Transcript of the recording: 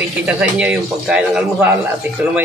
Kita sa inyo yung pagkain ng almusal at ito naman.